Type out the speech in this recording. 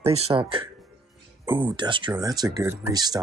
They suck. Ooh, Destro, that's a good restock.